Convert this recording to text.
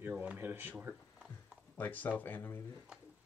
You're 1 mana short. Like self-animated.